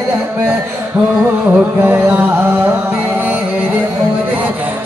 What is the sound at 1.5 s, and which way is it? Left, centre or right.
Music, right.